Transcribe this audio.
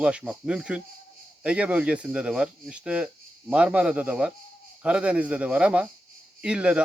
Ulaşmak mümkün. Ege bölgesinde de var. İşte Marmara'da da var. Karadeniz'de de var ama ille de.